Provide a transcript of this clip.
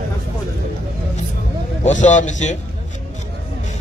Bonsoir, monsieur.